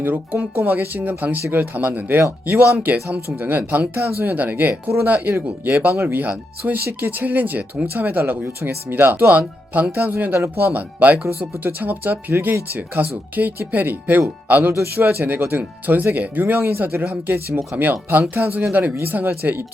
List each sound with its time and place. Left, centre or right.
0.0 s speech: right
0.3 s speech: right